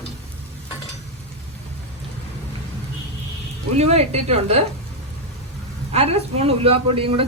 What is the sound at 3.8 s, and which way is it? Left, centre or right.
Speech, centre.